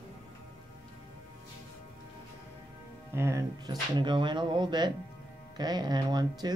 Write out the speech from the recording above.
And just gonna go in a little bit. Okay, and 1, 2,